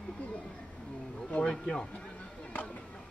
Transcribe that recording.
どこ行きよん。